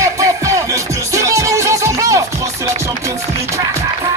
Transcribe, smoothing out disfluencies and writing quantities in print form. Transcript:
9-2 c'est la Champions League, 9-3 c'est la Champions League.